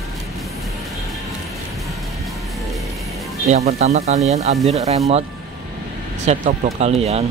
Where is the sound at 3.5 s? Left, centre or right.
Right.